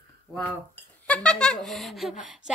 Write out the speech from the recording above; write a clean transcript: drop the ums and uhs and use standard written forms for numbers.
Wow. Inay ko hunong duha. Sa